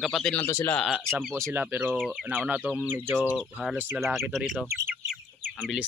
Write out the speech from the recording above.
Kapatid lang to sila, 10 sila, pero nauna to medyo halos lalaki to dito. Ang bilis.